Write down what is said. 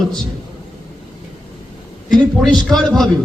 হচ্ছে। তিনি পরিষ্কারভাবে।